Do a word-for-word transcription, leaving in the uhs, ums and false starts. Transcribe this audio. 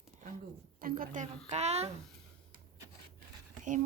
딴 거. 딴 것도 해볼까? 응. 세모.